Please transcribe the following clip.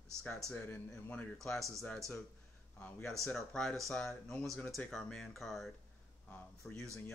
Scott said in one of your classes that I took, we got to set our pride aside. No one's going to take our man card for using.